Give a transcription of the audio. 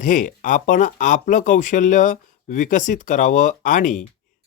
आपण आपलं कौशल्य विकसित करावं आणि.